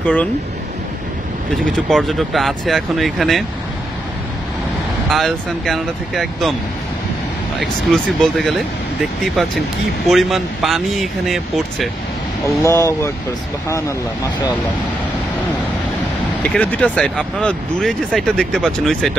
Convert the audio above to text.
করুন, কিছু কিছু পর্যটকরা আছে এখনো এখানে। আইএলসএন কানাডা থেকে একদম এক্সক্লুসিভ বলতে গেলে। দেখতেই পাচ্ছেন কি পরিমাণ পানি এখানে পড়ছে। আল্লাহু আকবার, সুবহানাল্লাহ, মাশাআল্লাহ। এখানে দুইটা সাইড, আপনারা দূরে যে সাইডটা দেখতে পাচ্ছেন ওই সাইডটা।